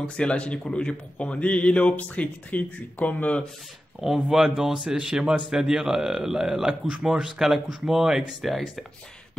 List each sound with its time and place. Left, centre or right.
0.2 s speech: centre
4.0 s a man's voice: centre